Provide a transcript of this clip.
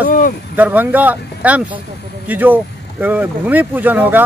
Darbhanga AIIMS की जो भूमि पूजन होगा।